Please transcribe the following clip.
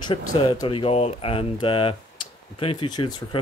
Trip to Donegal, and I'm playing a few tunes for Christmas.